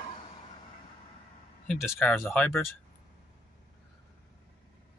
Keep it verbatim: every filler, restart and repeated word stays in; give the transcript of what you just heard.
I think this car is a hybrid.